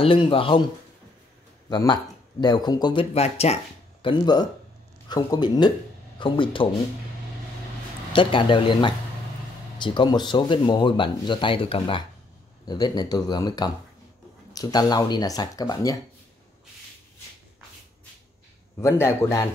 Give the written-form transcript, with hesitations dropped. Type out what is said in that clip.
Lưng và hông và mặt đều không có vết va chạm, cấn vỡ, không có bị nứt, không bị thủng. Tất cả đều liền mạch. Chỉ có một số vết mồ hôi bẩn do tay tôi cầm vào. Rồi vết này tôi vừa mới cầm. Chúng ta lau đi là sạch các bạn nhé. Vấn đề của đàn.